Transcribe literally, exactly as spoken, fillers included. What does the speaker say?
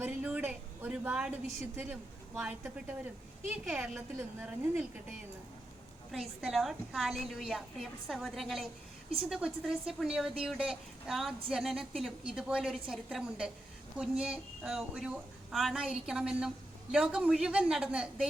അവരിലൂടെ ഒരുപാട് വിശുദ്ധരും വാഴ്ത്തപ്പെട്ടവരും ഈ കേരളത്തിലും നിറഞ്ഞു നിൽക്കട്ടെ എന്ന്. Praise the Lord, hallelujah. പ്രിയപ്പെട്ട സഹോദരങ്ങളെ, വിശുദ്ധ കൊച്ചുത്രേസ്യ പുണ്യവതിയുടെ ആ ജനനത്തിലും ഇതുപോലൊരു ചരിത്രമുണ്ട്. കുഞ്ഞ് ആ, ഒരു ആണായിരിക്കണമെന്നും ലോകം മുഴുവൻ നടന്ന്.